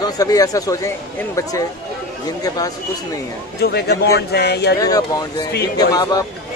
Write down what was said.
सभी ऐसा सोचें, इन बच्चे जिनके पास कुछ नहीं है, जो वेगाबॉन्ड्स हैं या जो वेगाबॉन्ड्स हैं, जिनके माँ बाप।